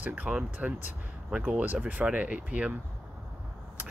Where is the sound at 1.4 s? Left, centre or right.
Right.